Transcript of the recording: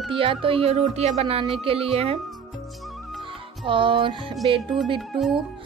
तो ये रोटियां बनाने के लिए है। और बेटू बिट्टू।